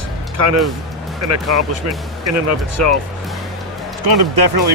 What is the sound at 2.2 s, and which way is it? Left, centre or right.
Speech, right.